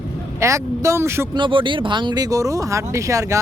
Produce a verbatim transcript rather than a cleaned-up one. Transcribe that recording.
একদম শুকনো বডির ভাঙড়ি গরু, হাড্ডিসার গা।